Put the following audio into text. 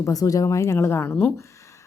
ശുഭസൂചകമായി ഞങ്ങൾ കാണുന്നു.